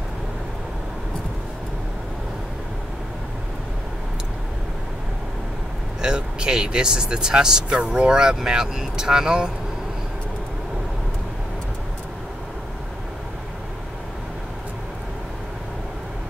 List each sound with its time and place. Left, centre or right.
5.9 s speech: centre